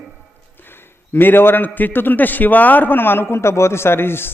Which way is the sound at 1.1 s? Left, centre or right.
Left.